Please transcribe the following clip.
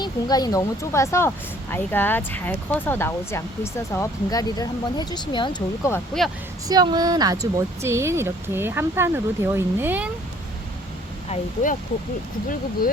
공간이 너무 좁아서 아이가 잘 커서 나오지 않고 있어서 분갈이를 한번 해주시면 좋을 것 같고요. 수형은 아주 멋진 이렇게 한 판으로 되어 있는 아이고요. 구불구불.